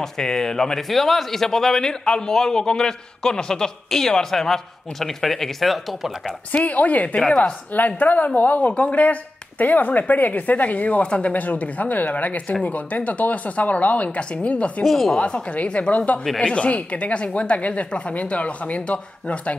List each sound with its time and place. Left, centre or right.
0.0 s a man's voice: centre
0.8 s a man's voice: centre
6.5 s speech: left
7.2 s a man's voice: centre
7.7 s a woman's voice: left
14.9 s a man's voice: centre
15.1 s a woman's voice: left